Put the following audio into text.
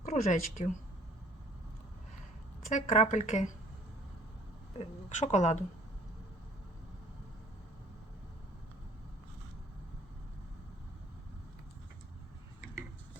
Кружечків. Це крапельки шоколаду.